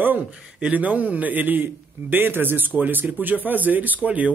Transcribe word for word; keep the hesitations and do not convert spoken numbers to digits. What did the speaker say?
Ele não, ele, dentre as escolhas que ele podia fazer, ele escolheu.